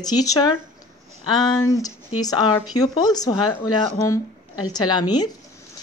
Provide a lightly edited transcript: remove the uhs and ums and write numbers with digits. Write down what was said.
Teacher and these are pupils، وهؤلاء هم التلاميذ.